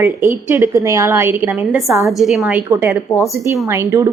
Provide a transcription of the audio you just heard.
ഏറ്റെടുക്കുന്നയാളായിരിക്കണം. എന്ത് സാഹചര്യമായിക്കോട്ടെ, അത് പോസിറ്റീവ് മൈൻഡോട്.